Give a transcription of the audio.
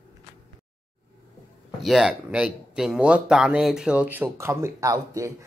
Yeah, make the more Donatello show coming out there.